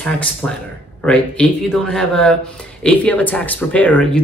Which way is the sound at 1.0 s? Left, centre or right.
Centre.